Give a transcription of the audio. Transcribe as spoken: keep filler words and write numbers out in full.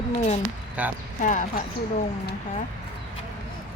หมื่น ครับ ค่ะ พระธุดงค์นะคะ